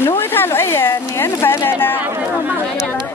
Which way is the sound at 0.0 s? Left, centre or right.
Left.